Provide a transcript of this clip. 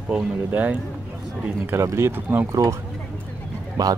Повно людей, різні кораблі тут навкруг. Багато.